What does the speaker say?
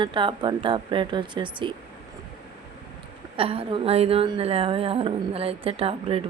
Top and top rate వచ్చేసి 550, 600 అయితే top rate.